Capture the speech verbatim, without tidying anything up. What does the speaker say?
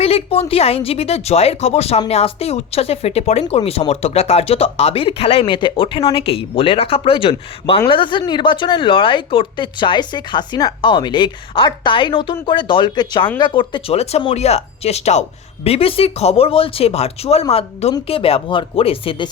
লীগপন্থী আইনজীবীদের জয়ের খবর সামনে আসতেই উচ্ছ্বাসে ফেটে পড়েন কর্মী সমর্থকরা। কার্যত আবির খেলায় মেতে ওঠেন অনেকেই। বলে রাখা প্রয়োজন, বাংলাদেশের নির্বাচনে লড়াই করতে চায় শেখ হাসিনার আওয়ামী লীগ, আর তাই নতুন করে দলকে চাঙ্গা করতে চলেছে মরিয়া চেষ্টাও। বিবিসির খবর বলছে, ভার্চুয়াল মাধ্যমকে ব্যবহার করে সে দেশে।